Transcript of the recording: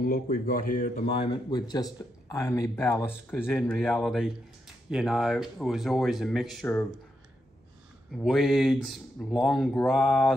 Look we've got here at the moment with just only ballast, because in reality, you know, it was always a mixture of weeds, long grass.